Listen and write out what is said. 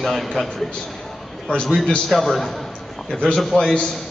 Countries. Or as we've discovered, if there's a place